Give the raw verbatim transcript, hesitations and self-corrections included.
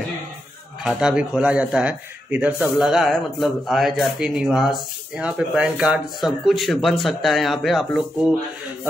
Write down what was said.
खाता भी खोला जाता है। इधर सब लगा है, मतलब आय जाति निवास, यहाँ पे पैन कार्ड सब कुछ बन सकता है। यहाँ पे आप लोग को।